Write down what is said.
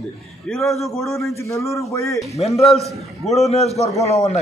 ఈరోజు గూడూరు నుంచి నెల్లూరుకు పోయి మినరల్స్ గూడూరు నియోజకవర్గంలో ఉన్నాయి.